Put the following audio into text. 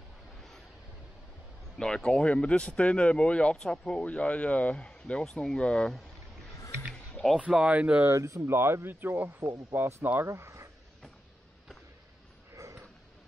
Når jeg går her, men det er så den måde, jeg optager på. Jeg laver sådan nogle offline, ligesom live videoer, hvor man bare snakker.